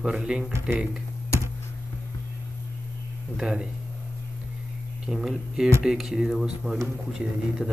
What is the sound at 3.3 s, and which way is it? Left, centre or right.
Speech, centre.